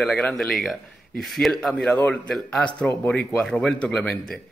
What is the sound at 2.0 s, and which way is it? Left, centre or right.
A man's voice, centre.